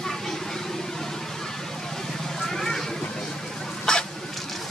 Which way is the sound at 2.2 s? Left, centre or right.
Centre.